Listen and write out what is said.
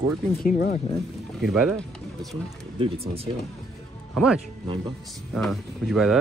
Scorpion King Rock, man. You gonna buy that? This one? Dude, it's on sale. How much? $9. Would you buy that?